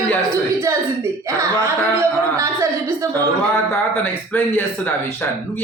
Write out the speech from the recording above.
చూపించాల్సింది. తర్వాత తను ఎక్స్ప్లెయిన్ చేస్తుంది ఆ విషయాన్ని. నువ్వు.